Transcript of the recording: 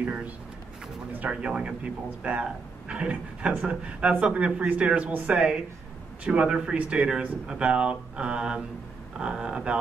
When you start yelling at people, it's bad. Right? That's something that Free Staters will say to other Free Staters about.